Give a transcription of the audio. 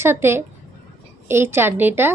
সাথে এই চাটনিটা।